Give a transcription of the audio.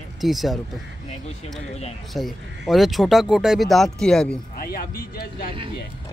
30,000 रुपये। नेगोशिएबल हो जाएगा। सही है। और ये छोटा कोटा भी दांत किया है अभी? हाँ, ये अभी जस्ट दांत किया है।